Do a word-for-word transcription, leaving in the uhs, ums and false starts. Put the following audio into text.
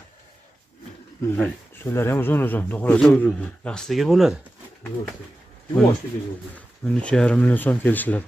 Qarang. So'lari ham uzun uzun. Xudo xohlasa, Uzun uzun. Yaxshi sigir bo'ladi. Zo'r sigir. Yuvosh sigir. O'n uch yarim million so'm kelishiladi.